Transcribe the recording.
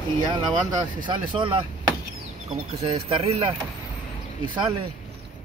Y ya la banda se sale sola, como que se descarrila y sale.